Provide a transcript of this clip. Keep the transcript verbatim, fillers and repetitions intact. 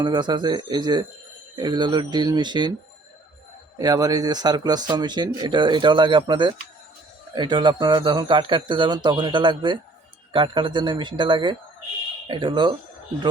আমাদের কাছে আছে। এই যে এগুলো হলো ড্রিল মেশিন, এই আবার এই যে সার্কুলার স মেশিন, এটা এটাও লাগে আপনাদের। এটা হলো আপনারা যখন কাঠ কাটতে যাবেন তখন এটা লাগবে, কাঠ কাটার জন্য মেশিনটা লাগে। এটা হলো।